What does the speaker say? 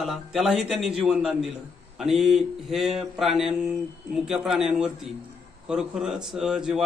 त्यालाही त्यांनी जीवनदान दिलं. आणि हे मुक्या प्राण्यांवरती खरोखरच जे.